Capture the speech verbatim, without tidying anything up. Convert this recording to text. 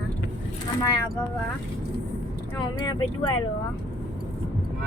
ทำไมอ่ะป๊าป๊าเอาแม่ไปด้วยเหรอ